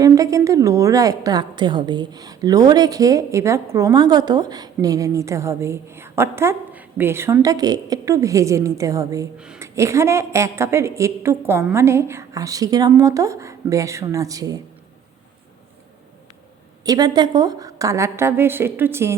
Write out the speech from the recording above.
ফ্লেমটা কিন্তু লো রাখতে হবে। লো রেখে এবার ক্রমাগত নেড়ে নিতে হবে, অর্থাৎ বেসনটাকে একটু ভেজে নিতে হবে। এখানে 1 কাপের একটু কম, মানে 80 গ্রাম মতো বেসন আছে। এবার দেখো কালারটা বেশ একটু চেঞ্জ।